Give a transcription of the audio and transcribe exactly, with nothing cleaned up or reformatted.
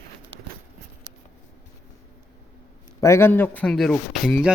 빨간역 상대로 굉장히.